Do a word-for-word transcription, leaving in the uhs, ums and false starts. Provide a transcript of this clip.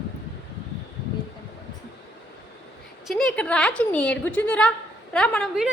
చిన్ని, ఇక్కడ రా చిన్ని, ఇక్కడ కూర్చుందిరా, రా మనం వీడియో.